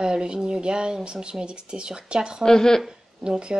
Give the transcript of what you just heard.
Le Viniyoga, il me semble que tu m'as dit que c'était sur 4 ans. Donc.